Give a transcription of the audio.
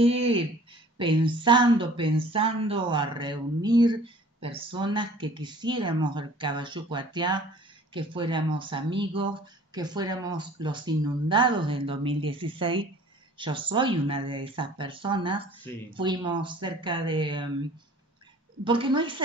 Sí, pensando a reunir personas que quisiéramos el Kavallú Kuatiá, que fuéramos amigos, que fuéramos los inundados del 2016. Yo soy una de esas personas. Sí. Fuimos cerca de... Porque no hay